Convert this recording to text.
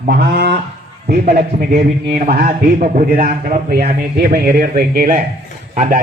மகா தீபலட்சுமி தேவின்யே நம. தீப பூஜிதாம் சமர்ப்பயாமி. தீபம் எரியறது கீழே அந்த.